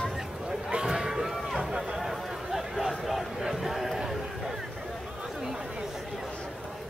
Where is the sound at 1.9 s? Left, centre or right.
Centre.